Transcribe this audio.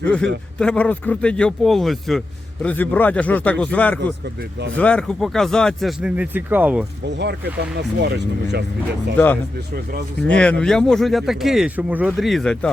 Треба розкрутити його повністю, розібрати, а що ж так зверху, Сходить, да. зверху показати, це ж не цікаво. Болгарки там на сварочному участку йде, Саша, якщо що, зразу сварка Ні, ну я можу, я такий, що можу відрізати, так.